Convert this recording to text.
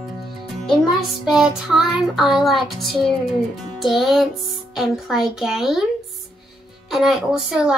In my spare time, I like to dance and play games, and I also